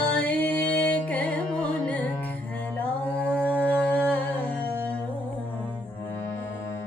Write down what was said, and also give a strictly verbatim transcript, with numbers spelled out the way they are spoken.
এ কেমন খেলা।